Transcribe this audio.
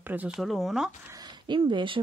Preso solo uno. Invece.